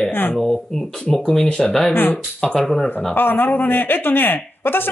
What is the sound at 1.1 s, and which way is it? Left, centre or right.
Speech, centre.